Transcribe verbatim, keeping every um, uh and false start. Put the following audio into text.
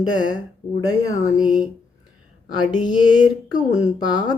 உடையானே, அடியேற்கு உன் பாத.